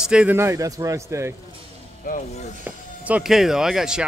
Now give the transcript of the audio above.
Stay the night, that's where I stay. Oh, Lord. It's okay, though. I got showers.